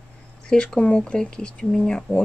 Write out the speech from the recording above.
Слишком мокрая кисть у меня.